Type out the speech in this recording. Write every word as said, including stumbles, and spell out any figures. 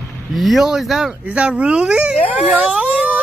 Yo, is that is that Ruby? Yes. Yo!